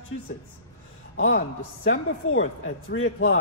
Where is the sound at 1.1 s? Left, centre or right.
Left.